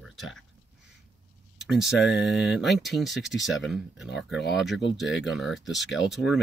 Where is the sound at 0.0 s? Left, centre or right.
Centre.